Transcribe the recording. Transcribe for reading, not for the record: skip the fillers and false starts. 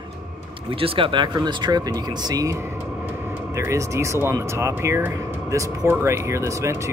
We just got back from this trip and you can see there is diesel on the top here. This port right here, this vent tube.